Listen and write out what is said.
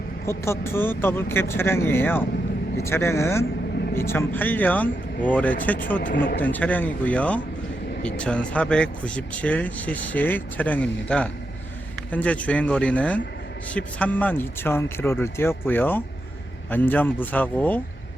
포터2 더블캡 차량이에요. 이 차량은 2008년 5월에 최초 등록된 차량이고요. 2497cc 차량입니다. 현재 주행거리는 13만 2천 km를 뛰었고요. 완전 무사고.